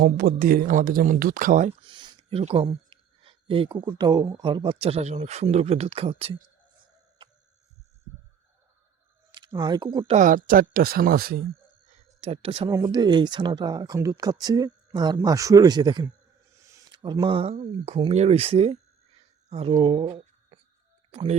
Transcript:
মহব্বত দিয়ে আমাদের যেমন দুধ খাওয়ায়, এরকম এই কুকুরটাও আর বাচ্চাটা অনেক সুন্দর করে দুধ খাওয়াচ্ছে। আর এই কুকুরটার চারটা ছানা আছে, চারটা ছানার মধ্যে এই ছানাটা এখন দুধ খাচ্ছে। আর মা শুয়ে রয়েছে, দেখেন আর মা ঘুমিয়ে রয়েছে। আরও অনেক।